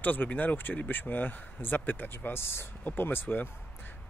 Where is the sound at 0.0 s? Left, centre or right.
Left.